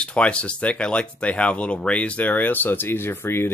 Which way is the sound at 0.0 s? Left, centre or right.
Centre.